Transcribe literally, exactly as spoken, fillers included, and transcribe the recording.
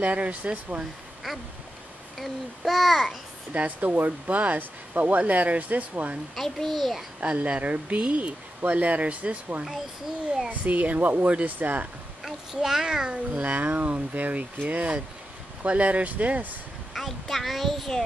Letter is this one? A, a bus. That's the word bus. But what letter is this one? A B. A letter B. What letter is this one? A C. C. And what word is that? A clown. Clown. Very good. What letter is this? A dinosaur.